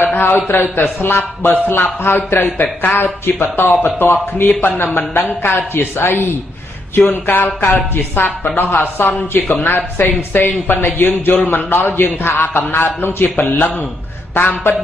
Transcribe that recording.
ហើយត្រូវតែស្លាប់ បើស្លាប់ហើយត្រូវតែកើតជាបន្តបន្ទាប់គ្នា ប៉ុន្តែមិនដឹងកើតជាស្អី។ ជួនកាលកើតជាសត្វបដោះអាសន្ន ជាកំណើតផ្សេងផ្សេង ប៉ុន្តែយើងយល់មិនដល់ យើងថាអាកំណើតនោះជាព្រលឹង តាមពិត។